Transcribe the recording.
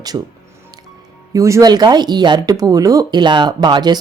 యూజువల్గా ఈ అరటి పువ్వులు ఇలా బాగా.